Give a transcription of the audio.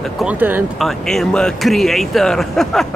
The content, I am a creator.